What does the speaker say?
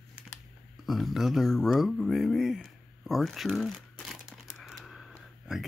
Another rogue, maybe? Archer? I